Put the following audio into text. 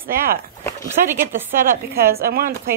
That. I'm excited to get this set up because I wanted to play.